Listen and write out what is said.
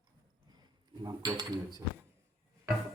எல்லாம் க்ளோஸ் பண்ணி வச்சு.